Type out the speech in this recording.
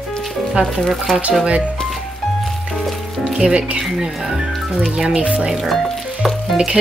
Thought the ricotta would give it kind of a really yummy flavor. And because